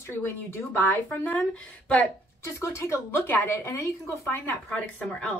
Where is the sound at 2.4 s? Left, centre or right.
Left.